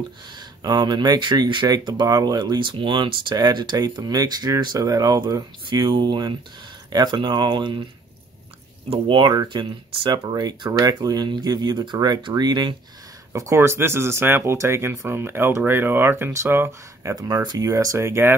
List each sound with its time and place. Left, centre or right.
0.3 s speech: right
4.7 s speech: right
6.9 s speech: right
9.0 s speech: right
10.7 s speech: right
13.3 s speech: right
17.1 s speech: right